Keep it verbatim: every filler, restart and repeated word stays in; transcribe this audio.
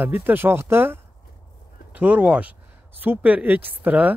Bitta shoxda to'rt vosh. Super ekstra.